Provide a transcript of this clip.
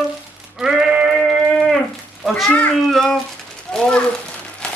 Açılmıyor ya. Oğlum.